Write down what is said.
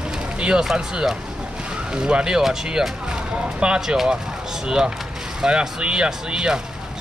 1、2、3、4啊，5啊，6啊，7啊，8、9啊，10啊，来啊，11啊，11啊。